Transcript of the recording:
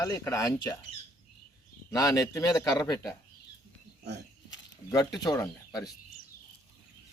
ఇక్కడ అంచ, నా నెత్తి మీద కర్ర పెట్టా. గట్టు చూడండి పరిస్థితి.